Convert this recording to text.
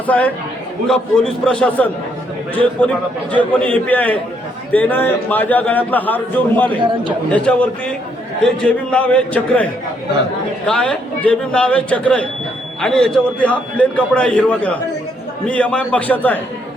असं आहे का पोलीस प्रशासन जे कोणी एपी आहे, त्यानं माझ्या गळ्यातला हार जो रुमाल आहे, त्याच्यावरती हे जेबीम नाव आहे, चक्र आहे. काय आहे? जेबीम नाव आहे, चक्र आहे आणि याच्यावरती हा प्लेन कपडा आहे हिरवा कलर. मी MIM पक्षाचा आहे.